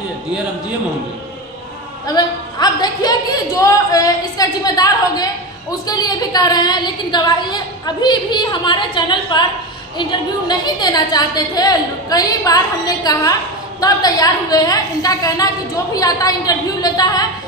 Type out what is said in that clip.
DRM GM होंगे। अब आप देखिए कि जो इसका जिम्मेदार हो गए उसके लिए भी कह रहे हैं, लेकिन गवाही अभी भी हमारे चैनल पर इंटरव्यू नहीं देना चाहते थे। कई बार हमने कहा तब तैयार हुए हैं। इनका कहना कि जो भी आता है इंटरव्यू लेता है।